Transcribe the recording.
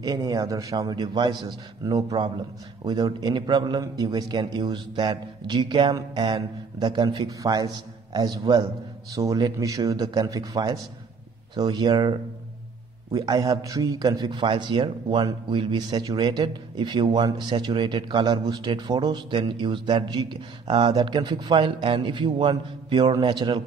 Any other Xiaomi devices, no problem. Without any problem, you guys can use that Gcam and the config files as well. So let me show you the config files. So here I have three config files here. One will be saturated. If you want saturated color boosted photos, then use that config file. And if you want pure natural